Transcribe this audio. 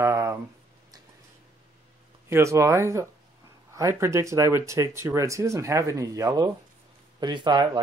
He goes, well, I predicted I would take 2 reds. He doesn't have any yellow, but he thought,